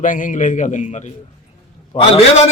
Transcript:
Banking లేదు కదండి మరి. లేదని.